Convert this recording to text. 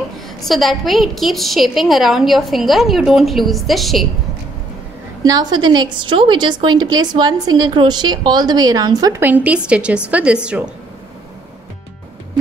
So that way it keeps shaping around your finger and you don't lose the shape. Now for the next row, we're just going to place one single crochet all the way around for 20 stitches for this row.